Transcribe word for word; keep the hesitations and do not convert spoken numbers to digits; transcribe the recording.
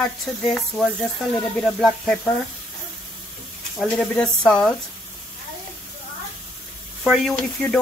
Add to this was just a little bit of black pepper, a little bit of salt. For you, if you don't.